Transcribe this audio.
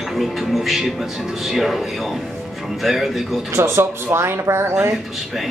Group to move shipments into Sierra Leone. From there, they go to So soap's fine, apparently. Into Spain.